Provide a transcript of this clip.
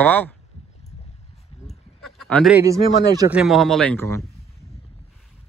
Ховав? Андрій, візьми мене в чохлі мого маленького.